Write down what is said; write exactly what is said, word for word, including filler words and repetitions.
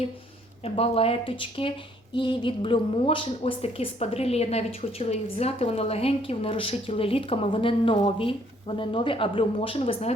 Балеточки. І від Blue Motion ось такі спадрилі, я навіть хотіла їх взяти, вони легенькі, вони розшиті лелітками, вони нові, вони нові, а Blue Motion, ви знаєте,